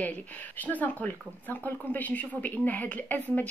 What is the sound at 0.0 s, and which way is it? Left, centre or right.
Speech, left.